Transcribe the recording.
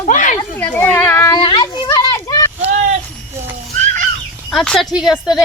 আচ্ছা, ঠিক আছে রে।